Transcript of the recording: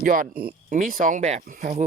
ยอดมีสองแบบครับ